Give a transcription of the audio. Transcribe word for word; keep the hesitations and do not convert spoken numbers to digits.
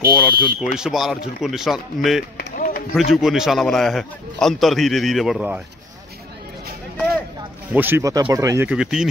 और अर्जुन को, इस बार अर्जुन को निशान ने ब्रिजू को निशाना बनाया है। अंतर धीरे धीरे बढ़ रहा है, मुसीबतें बढ़ रही हैं क्योंकि तीन।